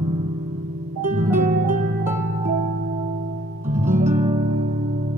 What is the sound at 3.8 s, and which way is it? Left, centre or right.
Music, right.